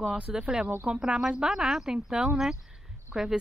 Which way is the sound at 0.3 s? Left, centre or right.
Centre.